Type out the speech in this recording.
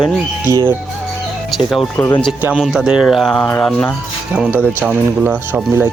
গিয়ে check out করবেন যে কেমন তাদের রান্না, কেমন তাদের চাউমিনগুলো, সব মিলাই।